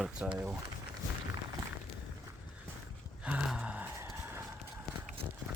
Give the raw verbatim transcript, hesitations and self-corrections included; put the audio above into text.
Wracają.